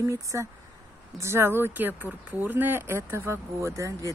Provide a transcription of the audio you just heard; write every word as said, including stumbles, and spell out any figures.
Джалокия пурпурная этого года, две